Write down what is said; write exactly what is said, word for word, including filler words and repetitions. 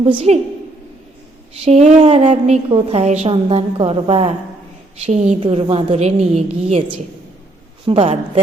বুঝলি? সে আর আপনি কোথায় সন্ধান করবা, সে ইঁদুর বাঁদরে নিয়ে গিয়েছে, বাদ।